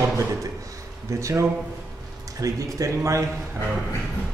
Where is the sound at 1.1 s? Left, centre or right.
Right.